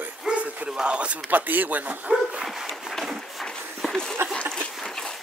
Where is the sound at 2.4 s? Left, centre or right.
Centre.